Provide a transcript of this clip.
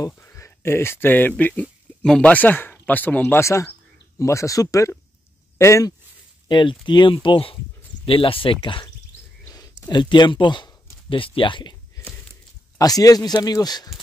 Mombasa, pasto Mombasa, Mombasa Super, en el tiempo de la seca, el tiempo de estiaje. Así es, mis amigos.